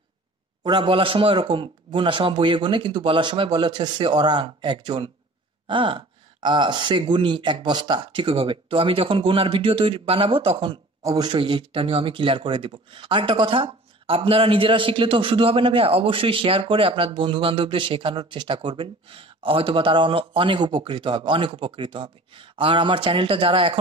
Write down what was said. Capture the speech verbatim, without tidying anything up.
ওরা বলার সময় এরকম গোনার সময় বইয়ে গোনে, কিন্তু বলার সময় বলে হচ্ছে সে অরাং একজন, হ্যাঁ, সে গুনি এক বস্তা, ঠিক ওইভাবে। তো আমি যখন গোনার ভিডিও তৈরি বানাবো তখন অবশ্যই এইটা নিয়েও আমি ক্লিয়ার করে দেবো। আরেকটা কথা, আপনারা নিজেরা শিখলে তো শুধু হবে না ভাইয়া, অবশ্যই শেয়ার করে আপনার বন্ধু বান্ধবদের শেখানোর চেষ্টা করবেন, হয়তোবা তারা অনেক উপকৃত হবে, অনেক উপকৃত হবে। আর আমার চ্যানেলটা যারা এখন